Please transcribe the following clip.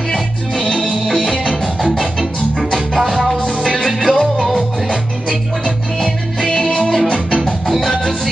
To me, a house filled with gold, it wouldn't mean a thing. Not to see.